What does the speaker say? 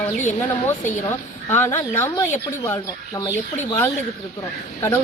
வந்து என்னென்னமோ செய்கிறோம். ஆனால் நம்ம எப்படி வாழ்கிறோம், நம்ம எப்படி வாழ்ந்துக்கிட்டு இருக்கிறோம்? கடவுள்.